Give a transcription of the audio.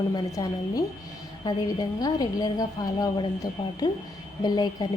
మన ఛానల్ని. అదేవిధంగా రెగ్యులర్గా ఫాలో అవ్వడంతో పాటు బెల్ ఐకాన్ని.